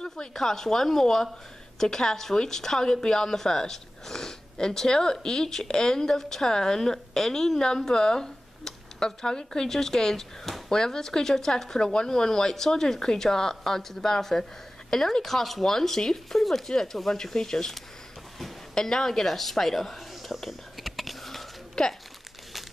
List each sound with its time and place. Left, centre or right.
0.3 s a woman's voice: centre
18.8 s a woman's voice: centre
21.8 s speech: left